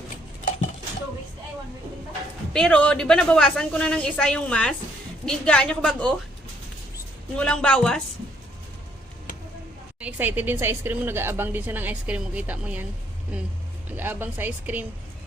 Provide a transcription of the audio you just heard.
2 weeks ay 1 week din ba? Pero, di ba nabawasan ko na ng isa yung mask? Gigaan niya ko bago. Walang bawas. Excited din sa ice cream mo. Nag-aabang din siya ng ice cream mo. Kita mo yan. Nag-aabang sa ice cream.